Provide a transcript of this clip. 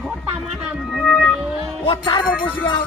ঘরটা মানান ধরবে। ও চারবার বসিবা।